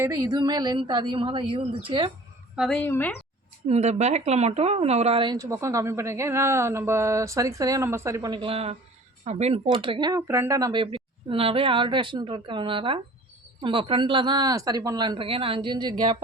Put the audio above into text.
இதுவுமே லென்த் அதிகமாக தான் இருந்துச்சு. அதையுமே இந்த பேக்கில் மட்டும் நான் ஒரு அரை இன்ச்சு பக்கம் கம்மி பண்ணியிருக்கேன். ஏன்னா நம்ம சரிக்கு சரியாக நம்ம சரி பண்ணிக்கலாம் அப்படின்னு போட்டிருக்கேன். ஃப்ரண்ட்டாக நம்ம எப்படி நிறைய ஆல்ட்ரேஷன் இருக்கிறதுனால நம்ம ஃப்ரண்டில் தான் சரி பண்ணலான் இருக்கேன். நான் 5 இன்ச்சு கேப்.